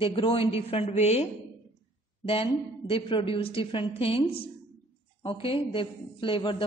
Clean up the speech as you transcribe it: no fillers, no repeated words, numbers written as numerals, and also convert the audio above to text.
They grow in different way, then they produce different things. Okay, they flavor the